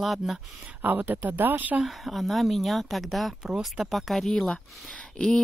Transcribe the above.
Ладно. А вот эта Даша, она меня тогда просто покорила. И